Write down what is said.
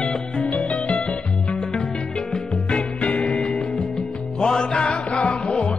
Mbona.